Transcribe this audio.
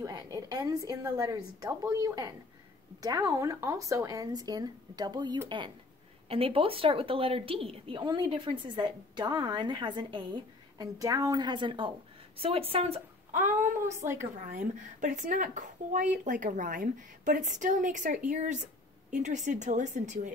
It ends in the letters W-N. Down also ends in W-N. And they both start with the letter D. The only difference is that Don has an A and down has an O. So it sounds almost like a rhyme, but it's not quite like a rhyme, but it still makes our ears interested to listen to it.